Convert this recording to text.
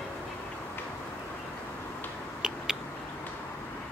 (no speech)